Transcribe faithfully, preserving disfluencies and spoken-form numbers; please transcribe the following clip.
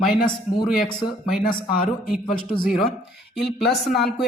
Minus ಮೂರು X minus ಆರು equals to zero. ಇಲ್ಲಿ ಪ್ಲಸ್ ನಾಲ್ಕು.